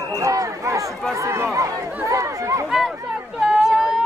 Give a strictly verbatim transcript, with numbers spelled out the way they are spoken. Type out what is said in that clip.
Je suis pas assez bas. Je suis trop bas.